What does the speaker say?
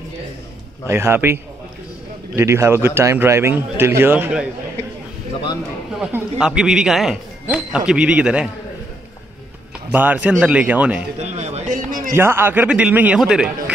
Are you happy? Did you have a good time driving till here? आपकी बीवी कहाँ है? आपकी बीवी किधर है? बाहर से अंदर लेके आओ उन्हें। यहाँ आकर भी दिल में ही है वो तेरे।